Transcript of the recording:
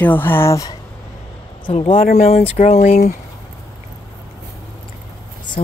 Still have little watermelons growing. So